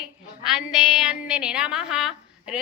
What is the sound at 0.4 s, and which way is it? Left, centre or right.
A woman's voice, centre.